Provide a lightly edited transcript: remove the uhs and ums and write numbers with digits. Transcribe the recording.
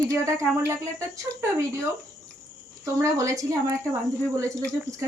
ভিডিওটা কেমন লাগলো? একটা ছোট্ট ভিডিও। তোমরা বলেছিলে, আমার একটা বান্ধবী বলেছিল যে ফুচকা।